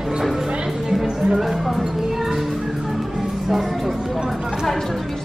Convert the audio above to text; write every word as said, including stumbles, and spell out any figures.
Niech będzie z dolewką i sos czosnkowy.